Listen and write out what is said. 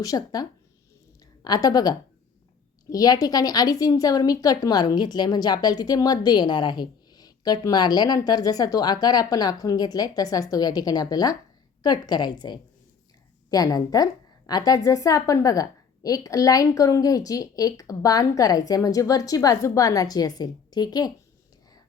शकता. आता बघा, या ठिकाणी 2.5 इंचावर मी कट मारून घेतलं आहे, म्हणजे आपल्याला तिथे मध्य येणार आहे. कट मारल्यानंतर जसा तो आकार आपण आखून घेतला आहे तसाच तो या ठिकाणी आपल्याला कट करायचा आहे. त्यानंतर आता जसं आपण बघा एक लाईन करून घ्यायची, एक बाण करायचा आहे, म्हणजे वरची बाजू बाणाची असेल, ठीक आहे.